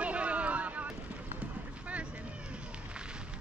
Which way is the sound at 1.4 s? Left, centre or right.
Right.